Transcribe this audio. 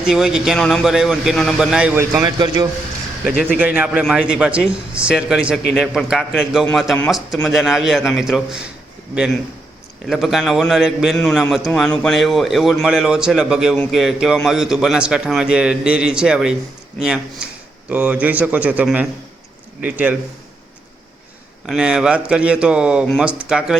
હોય કે કેનો નંબર આવ્યો ને કેનો નંબર ના આવ્યો હોય, કમેન્ટ કરજો, એટલે જેથી કરીને આપણે માહિતી પાછી શેર કરી શકીએ. એક પણ કાંકરેજ ગૌ માતા મસ્ત મજાના આવ્યા હતા મિત્રો બેન. એટલે લગભગ આના ઓનર એક બેનનું નામ હતું. આનું પણ એવો એવોર્ડ મળેલો છે લગભગ, એવું કે કહેવામાં આવ્યું હતું બનાસકાંઠામાં જે ડેરી છે આપણી ત્યાં. તો જોઈ શકો છો તમે ડિટેલ. અને વાત કરીએ તો મસ્ત કાંકરેજ.